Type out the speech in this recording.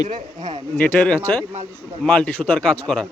হ্যাঁ, নেটের হচ্ছে মাল্টি সুতার কাজ করা।